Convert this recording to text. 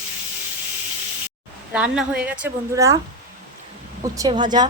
রান্না হয়ে গেছে বন্ধুরা, উচ্ছে ভাজা।